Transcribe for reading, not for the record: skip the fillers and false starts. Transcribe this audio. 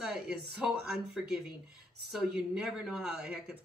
Is so unforgiving, so you never know how the heck it's